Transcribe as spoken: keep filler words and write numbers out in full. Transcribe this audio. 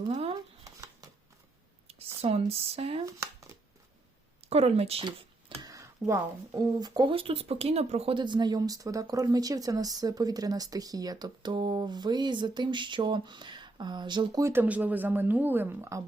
Сонце, король мечів. Вау, у в когось тут спокійно проходить знайомство. Да? Король мечів — це у нас повітряна стихія. Тобто ви за тим, що жалкуєте, можливо, за минулим, або